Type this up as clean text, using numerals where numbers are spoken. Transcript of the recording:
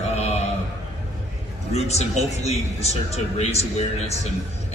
Groups and hopefully start to raise awareness and